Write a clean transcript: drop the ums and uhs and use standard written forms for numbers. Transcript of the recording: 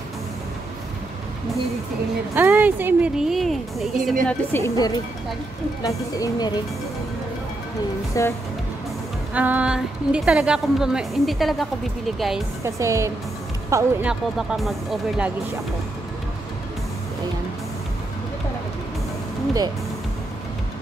Mahilig si Emery. Ay, si Emery. Naisip natin si Emery. Lagi si Emery. Ayan, so, hindi talaga ako bibili, guys, kasi pauwi na ako, baka mag-over luggage ako. So, ayan. Hindi.